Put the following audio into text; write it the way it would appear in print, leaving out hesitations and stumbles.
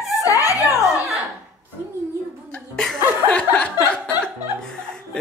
Sério? Que menino bonito.